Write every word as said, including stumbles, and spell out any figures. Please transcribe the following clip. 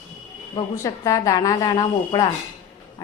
बघू शकता, दाणा दाणा मोकळा.